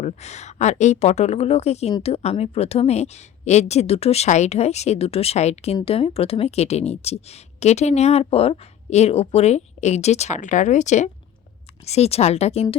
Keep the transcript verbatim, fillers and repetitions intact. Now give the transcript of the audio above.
আর এই পটলগুলোকে কিন্তু আমি প্রথমে এর যে দুটো সাইড হয় সেই দুটো সাইড কিন্তু আমি প্রথমে কেটে নিচ্ছি। কেটে নেওয়ার পর এর ওপরে এর যে ছালটা রয়েছে সেই ছালটা কিন্তু।